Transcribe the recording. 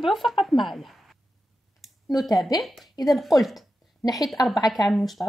فقط معايا نتابع. إذا قلت نحيت 4 كعامل مشترك.